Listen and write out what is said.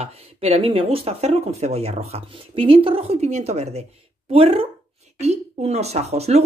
Pero a mí me gusta hacerlo con cebolla roja. Pimiento rojo y pimiento verde. Puerro y unos ajos. Luego